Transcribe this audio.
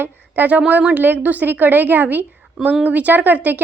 त्याच्यामुळे म्हटले एक दुसरी कढई घ्यावी. मग विचार करते की.